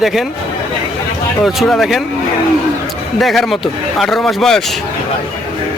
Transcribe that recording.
দেখেন, ও চূড়া দেখেন, দেখার মতো। 18 মাস বয়স।